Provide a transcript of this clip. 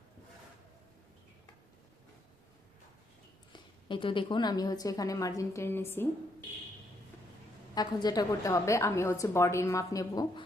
এই তো দেখুন, আমি হচ্ছে এখানে মার্জিন টেনে নিয়েছি। এখন যেটা করতে হবে, আমি হচ্ছে বডির মাপ নেব।